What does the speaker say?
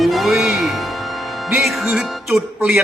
นี่คือจุดเปลี่ยน